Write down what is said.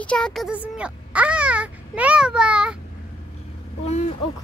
Hiç arkadaşım yok. Aa, merhaba. Onun.